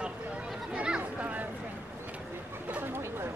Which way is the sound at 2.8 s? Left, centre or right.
Right.